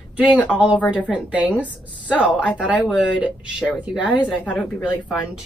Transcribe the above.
doing all over different things. So I thought I would share with you guys, and I thought it would be really fun.